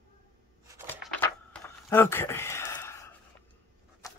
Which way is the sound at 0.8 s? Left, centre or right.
Centre.